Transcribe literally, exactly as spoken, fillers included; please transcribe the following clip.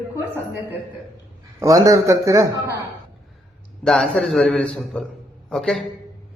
Course ಒಂದೇ ತರ್ತೇವೆ. ಒಂದಾದ್ರು ತರ್ತೀರಾ? The answer is very very simple, okay.